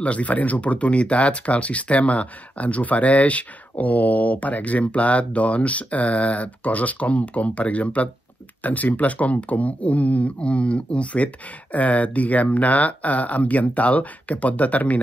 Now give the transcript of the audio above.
Les diferents oportunitats que el sistema ens ofereix o, per exemple, doncs, coses com per exemple, tan simples com un fet, diguem-ne, ambiental que pot determinar.